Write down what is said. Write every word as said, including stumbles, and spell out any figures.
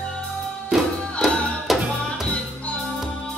I want it all.